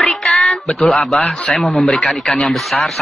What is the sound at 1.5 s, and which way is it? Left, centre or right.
Speech, centre.